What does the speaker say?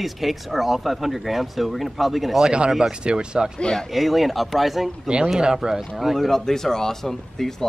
These cakes are all 500 grams, so we're probably going to save these. All like 100 bucks too, which sucks. But. Yeah, Alien Uprising. You can look it up. Alien Uprising. I like it. You can look it up. These are awesome. These